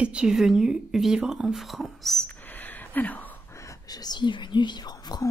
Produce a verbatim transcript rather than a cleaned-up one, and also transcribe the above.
Es-tu venue vivre en France? Alors, je suis venue vivre en France.